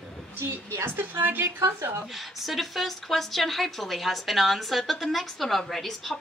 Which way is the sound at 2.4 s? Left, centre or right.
Centre.